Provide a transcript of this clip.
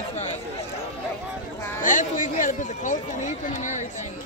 Last week we had to put the coats underneath them and everything.